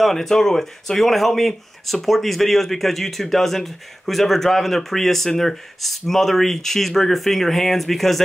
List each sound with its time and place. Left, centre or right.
0.0 s speech: centre